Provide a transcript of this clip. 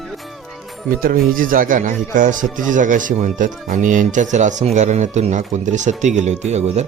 मित्रांनो, ही जी जागा ना, हिका सतीची जागा अशी म्हणतात आणि यांच्याच रासम घराण्यातून ना कोणतरी सती गेली होती अगोदर.